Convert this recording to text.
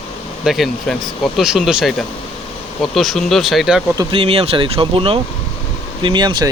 দেখেন ফ্রেন্ডস, কত সুন্দর শাড়িটা, কত সুন্দর শাড়িটা, কত প্রিমিয়াম শাড়ি, সম্পূর্ণ প্রিমিয়াম শাড়ি।